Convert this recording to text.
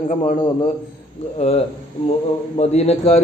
സംഘമാണ് ഒന്ന് മദീനക്കാർ.